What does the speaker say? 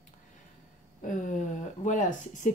Voilà, c'est